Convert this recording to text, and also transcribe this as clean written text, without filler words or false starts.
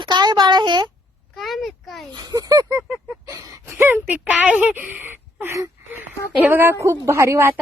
काय बाळा हे? काय माहित काय. ते काय? हे बघा, खूप भारी वातावरण.